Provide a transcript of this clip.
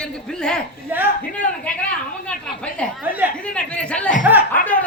எனக்கு பிள்ளை. இல்ல. என்ன நான் கேக்குறேன், அவன் காட்டுறான் பல்ல. பல்ல. இது என்ன பெரிய சல்ல? அப்படியே.